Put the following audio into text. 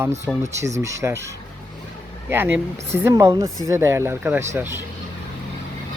Solunu çizmişler. Yani sizin malınız size değerli arkadaşlar.